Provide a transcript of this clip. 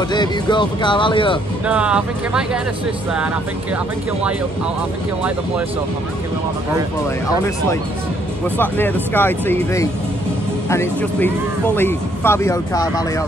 Debut goal for Carvalho. No, I think he might get an assist there, and I think he'll light up. I think he'll light the place up. I think he will have a great Hopefully, honestly, we're sat near the Sky TV, and it's just been fully Fabio Carvalho.